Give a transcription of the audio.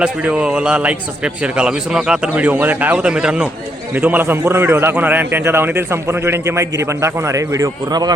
व्हिडिओला like, subscribe, share करा विसरू नका. तर व्हिडिओमध्ये काय होतं मित्रांनो, मी तुम्हाला संपूर्ण व्हिडिओ दाखवणार आहे आणि त्यांच्या दावणीतील संपूर्ण जोड्यांची माहिती पण दाखवणार आहे. व्हिडिओ पूर्ण बघा.